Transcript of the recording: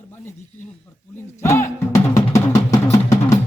બાની દીકરીનું પર તોલીને.